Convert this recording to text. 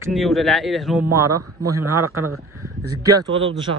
Kenniw ula lɛa'ilat-nwem marra. Lmuhim, nhar-a aqa-neɣ zegga tuɣa d-ncaɛ.